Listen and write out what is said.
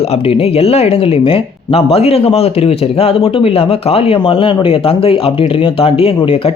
அப்படின்னு எல்லா இடங்கள்லையுமே நான் பகிரங்கமாக தெரிவிச்சிருக்கேன். அது மட்டும் இல்லாமல் காளியம்மாள்னா என்னுடைய தங்கை அப்படின்றதையும் தாண்டி எங்களுடைய